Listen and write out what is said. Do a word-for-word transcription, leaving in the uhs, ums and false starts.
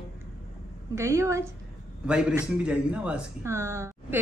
गई आवाज? वाइब्रेशन भी जाएगी ना आवाज की। हाँ।